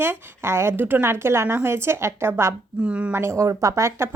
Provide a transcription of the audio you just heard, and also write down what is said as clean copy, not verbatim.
দুটো নারকেল আনা হয়েছে, একটা মানে ওর পাপা একটা।